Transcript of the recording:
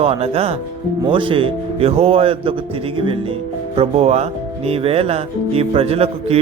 అనగా మోషే యెహోవా యొద్దకు తిరిగి వెళ్ళి, ప్రభువా, నీవేళ ఈ ప్రజలకు కీడు.